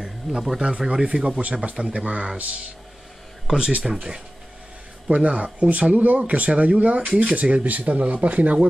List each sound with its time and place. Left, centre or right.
0.0 s a sound: centre
0.6 s speech: centre
1.1 s speech: centre
1.5 s speech: centre
3.5 s speech: centre
3.8 s speech: centre
5.0 s speech: right